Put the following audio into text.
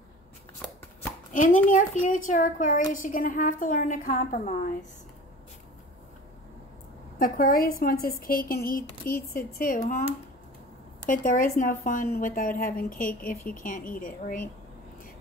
In the near future, Aquarius, you're going to have to learn to compromise. Aquarius wants his cake and eats it too, huh? But there is no fun without having cake if you can't eat it, right?